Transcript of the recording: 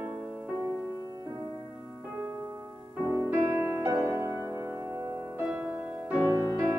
(no speech)